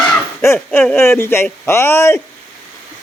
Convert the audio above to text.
เออ ดีใจ เฮ้ย